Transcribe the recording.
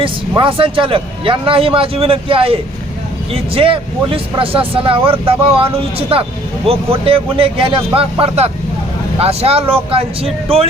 महासंचालक यांनाही माझी विनंती आहे की जे पोलीस प्रशासनावर दबाव आणू इच्छितात व खोटे गुन्हे घेण्यास भाग पाडतात, अशा लोकांची टोळी.